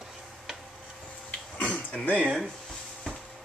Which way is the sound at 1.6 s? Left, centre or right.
Left.